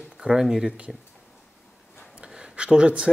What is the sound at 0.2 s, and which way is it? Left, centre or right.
Speech, centre.